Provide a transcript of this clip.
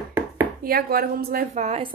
E agora vamos levar essa